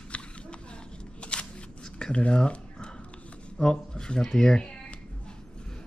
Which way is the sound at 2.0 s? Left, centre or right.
Left.